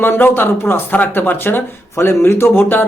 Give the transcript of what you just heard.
মুসলমানরাও তার উপর আস্থা রাখতে পারছে না। ফলে মৃত ভোটার।